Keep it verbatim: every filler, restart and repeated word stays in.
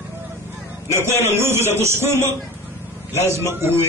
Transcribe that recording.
Na kuwa na nguvu za kusukuma, lazima uwe.